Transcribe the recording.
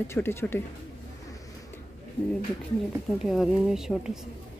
छोटे छोटे, ये देखिए कितने प्यारे हैं ये छोटे से।